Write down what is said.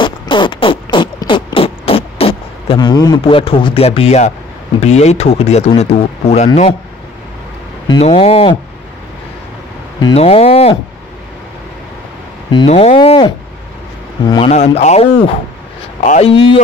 तो मुंह में पूरा ठोक दिया, बिया बिया ही ठोक दिया तूने तो पूरा। No no no no मना आओ आई।